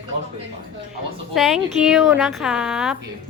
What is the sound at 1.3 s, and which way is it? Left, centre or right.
Speech, centre.